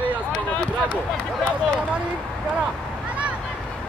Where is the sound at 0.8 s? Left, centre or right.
Centre.